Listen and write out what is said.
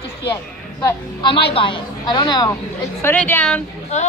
Just yet, but I might buy it. I don't know. Put it down.